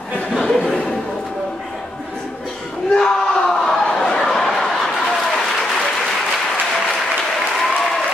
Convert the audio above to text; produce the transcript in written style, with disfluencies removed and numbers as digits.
No!